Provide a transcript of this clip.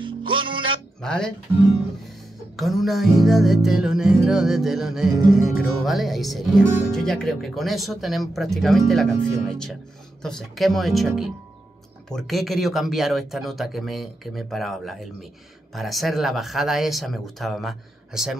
Con una, ¿vale? Con una ida de telonero, de telonero, ¿vale? Ahí sería. Pues yo ya creo que con eso tenemos prácticamente la canción hecha. Entonces, ¿qué hemos hecho aquí? ¿Por qué he querido cambiaros esta nota que me he parado a hablar, el mi? Para hacer la bajada esa me gustaba más. Al ser